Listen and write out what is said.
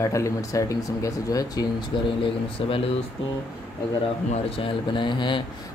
Data limit settings हम कैसे जो है चेंज करें। लेकिन उससे पहले दोस्तों, अगर आप हमारे चैनल पर नए हैं।